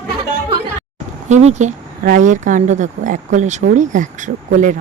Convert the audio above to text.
এদিকে রাইয়ের কাণ্ড দেখো, এক কোলে সৌরিক, এক কোলে।